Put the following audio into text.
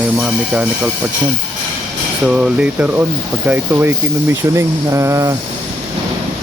Yung mga mechanical parts yan. So later on, pagka ito ay kinommissioning,